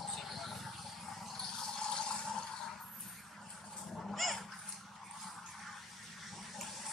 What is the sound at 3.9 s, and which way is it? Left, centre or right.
Dog, centre.